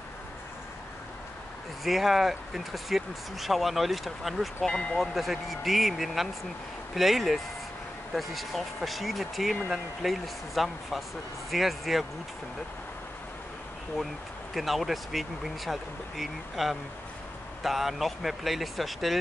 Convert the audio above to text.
sehr interessierten Zuschauer neulich darauf angesprochen worden, dass er die Idee mit den ganzen Playlists, dass ich oft verschiedene Themen dann in Playlists zusammenfasse, sehr, sehr gut findet. Und genau deswegen bin ich halt am Überlegen, da noch mehr Playlists zu erstellen.